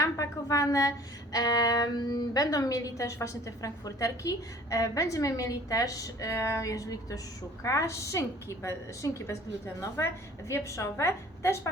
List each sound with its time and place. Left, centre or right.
0.0 s a woman's voice: left
10.5 s a woman's voice: left